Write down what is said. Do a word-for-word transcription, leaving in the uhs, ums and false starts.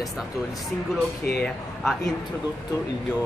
È stato il singolo che ha introdotto il mio.